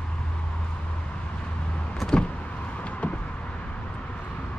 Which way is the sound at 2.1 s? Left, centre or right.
Left.